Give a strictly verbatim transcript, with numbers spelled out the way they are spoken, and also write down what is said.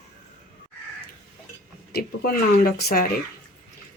తిప్పుకుందామండి ఒకసారి.